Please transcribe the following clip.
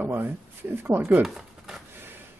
Way. It's quite good.